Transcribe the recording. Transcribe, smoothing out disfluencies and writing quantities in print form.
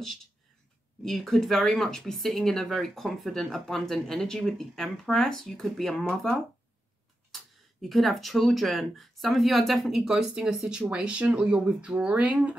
You could very much be sitting in a very confident, abundant energy with the Empress. You could be a mother. You could have children. Some of you are definitely ghosting a situation, or you're withdrawing.